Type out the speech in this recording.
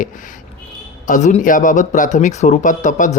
अजून याबाबत प्राथमिक स्वरूपात तपास.